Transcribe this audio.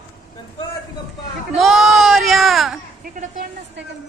Morya. इकडे तोंड नसतंय का?